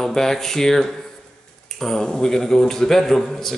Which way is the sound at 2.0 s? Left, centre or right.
Centre.